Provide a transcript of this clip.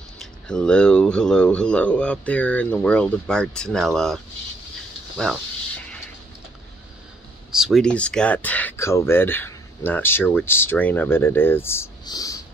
Hello, hello, hello out there in the world of Bartonella. Well, Sweetie's got COVID. Not sure which strain of it it is.